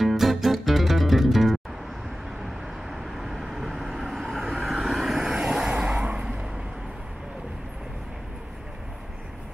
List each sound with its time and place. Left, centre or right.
0.0 s music: centre
2.9 s vehicle: centre; by 6.2 s right